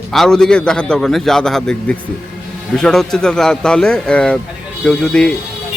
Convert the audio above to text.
আর ওদিকে দেখার দরকার নেই, যা দেখা দেখছি। বিষয়টা হচ্ছে যে তাহলে কেউ যদি